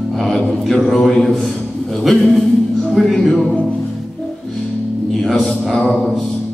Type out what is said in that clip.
От героев былых времен не осталось.